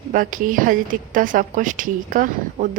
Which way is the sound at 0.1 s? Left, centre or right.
Right.